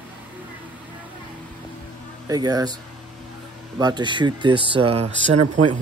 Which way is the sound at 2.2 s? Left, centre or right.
Centre.